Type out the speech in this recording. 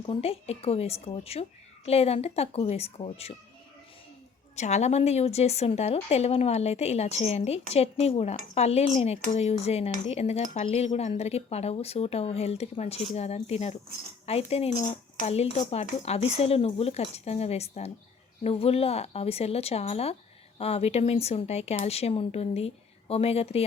అనుకుంటే ఎక్కువ వేసుకోవచ్చు, లేదంటే తక్కువ వేసుకోవచ్చు. చాలామంది యూజ్ చేస్తుంటారు, తెలియని వాళ్ళైతే ఇలా చేయండి. చట్నీ కూడా పల్లీలు నేను ఎక్కువగా యూజ్ చేయనండి, ఎందుకంటే పల్లీలు కూడా అందరికీ పడవు, సూట్ అవ్వవు, హెల్త్కి మంచిది కాదని తినరు. అయితే నేను పల్లీలతో పాటు అవిసెలు, నువ్వులు ఖచ్చితంగా వేస్తాను. నువ్వుల్లో అవిసెల్లో చాలా విటమిన్స్ ఉంటాయి, కాల్షియం ఉంటుంది, ఒమేగా 3.